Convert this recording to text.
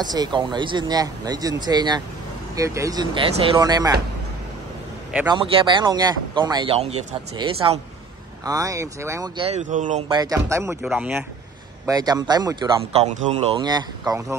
Xe còn nỉ zin nha, nỉ zin xe nha. Kêu chỉ zin kẻ xe luôn em à. Em nói mức giá bán luôn nha. Con này dọn dẹp sạch sẽ xong. Đó, em sẽ bán mức giá yêu thương luôn 380 triệu đồng nha. 380 triệu đồng còn thương lượng nha, còn thương.